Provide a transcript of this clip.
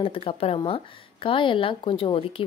அப்புறமா காயெல்லாம் கொஞ்சம் ஒதுக்கி.